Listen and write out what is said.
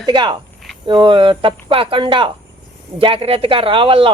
తప్పకుండా జాగ్రత్తగా రావాల.